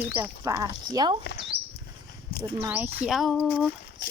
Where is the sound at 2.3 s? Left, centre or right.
Left.